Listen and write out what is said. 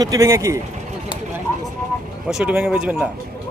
65 ভেঙে কি? 65 ভেঙে বেচবেন না?